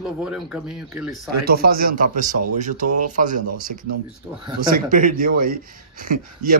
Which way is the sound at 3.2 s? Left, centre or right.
Right.